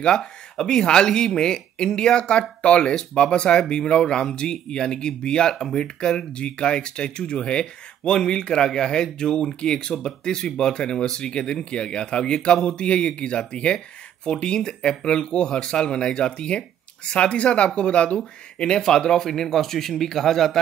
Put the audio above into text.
अभी हाल ही में इंडिया का टॉलेस्ट बाबा साहेब भीमराव रामजी यानी कि BR Ambedkar ji का एक स्टैचू जो है वो अनवील करा गया है, जो उनकी 132वीं बर्थ एनिवर्सरी के दिन किया गया था। अब ये कब होती है? ये की जाती है 14 अप्रैल को हर साल मनाई जाती है। साथ ही साथ आपको बता दूं, इन्हें father of Indian constitution भी कहा जाता है।